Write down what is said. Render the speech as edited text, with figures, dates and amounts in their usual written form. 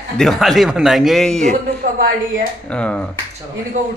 दिवाली मनाएंगे ये। दोनों कबाड़ी है। हाँ। इनको।